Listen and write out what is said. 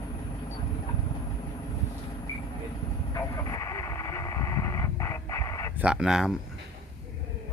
สระน้ำ